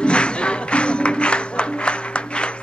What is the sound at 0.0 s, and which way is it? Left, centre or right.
Music, left.